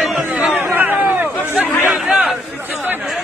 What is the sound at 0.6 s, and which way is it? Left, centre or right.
Chatter, right.